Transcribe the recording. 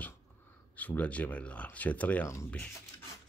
Sulla gemellare, cioè 3 ambi.